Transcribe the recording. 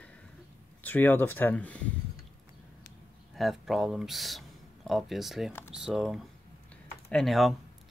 3 out of 10 have problems, obviously. So anyhow,